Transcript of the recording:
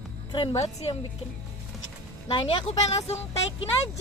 Keren banget sih yang bikin. Nah, ini aku pengen langsung take-in aja.